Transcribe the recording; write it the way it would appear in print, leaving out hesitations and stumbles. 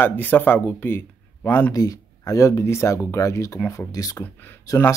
The suffer go pay. One day, I just believe say I go graduate comot from this school. So na.